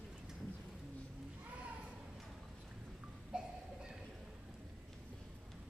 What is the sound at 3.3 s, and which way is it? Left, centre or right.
Music, centre.